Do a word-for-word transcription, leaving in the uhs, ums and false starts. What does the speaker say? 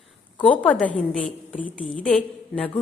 ಕೋಪದ ಹಿಂದೆ ಪ್ರೀತಿ ಇದೆ, ನಗು.